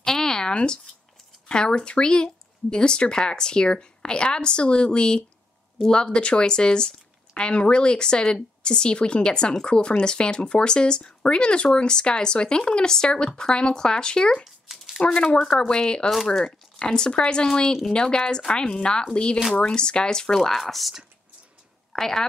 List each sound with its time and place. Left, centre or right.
0.0 s a sound: centre
1.5 s a woman's voice: centre
14.4 s a sound: centre
15.0 s speech: left
15.4 s a woman's voice: centre
16.1 s a woman's voice: centre
21.9 s a woman's voice: centre